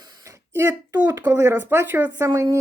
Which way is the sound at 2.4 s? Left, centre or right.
Right.